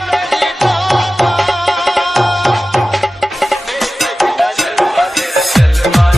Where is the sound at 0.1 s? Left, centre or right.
Centre.